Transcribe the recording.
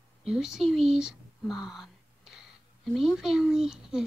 New series, Mom. The main family is